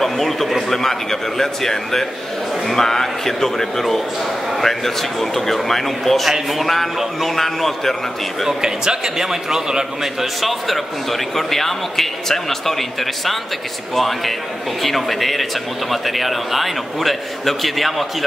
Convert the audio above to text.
Molto problematica per le aziende, ma che dovrebbero rendersi conto che ormai non possono, non hanno alternative. Ok, già che abbiamo introdotto l'argomento del software, appunto ricordiamo che c'è una storia interessante che si può anche un pochino vedere, c'è molto materiale online, oppure lo chiediamo a chi